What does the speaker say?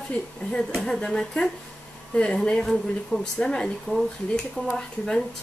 في هذا ما كان. هنايا غنقول لكم بسلامه عليكم، خليت لكم راحة البال.